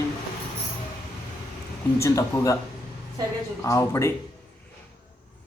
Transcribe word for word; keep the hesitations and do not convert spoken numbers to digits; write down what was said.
కొంచెం తక్కువగా ఆవు పొడి.